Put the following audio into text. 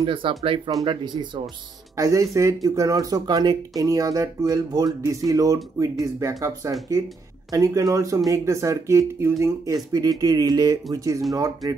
The supply from the DC source. As I said, you can also connect any other 12 volt DC load with this backup circuit, and you can also make the circuit using SPDT relay, which is not